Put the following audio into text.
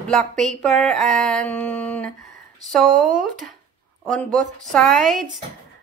Black pepper and salt on both sides.